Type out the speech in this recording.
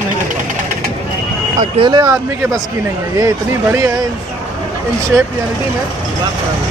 अकेले आदमी के बस की नहीं है ये, इतनी बड़ी है इन शेप रियलिटी में।